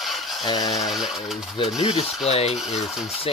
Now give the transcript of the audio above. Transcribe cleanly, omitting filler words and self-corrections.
And the new display is insane.